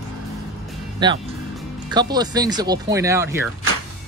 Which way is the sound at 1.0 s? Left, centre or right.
Centre.